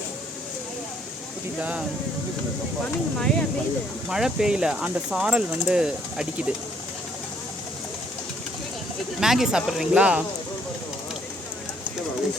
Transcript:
புரியுதா? மழை பெய்யல, அந்த சாரல் வந்து அடிக்குது. மேகி சாப்பிட்றீங்களா?